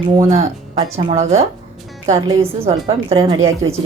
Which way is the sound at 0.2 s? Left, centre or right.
Centre.